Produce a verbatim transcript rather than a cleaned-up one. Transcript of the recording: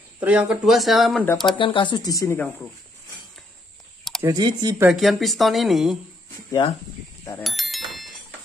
Terus yang kedua saya mendapatkan kasus di sini Kang Bro. Jadi di bagian piston ini ya, bentar ya.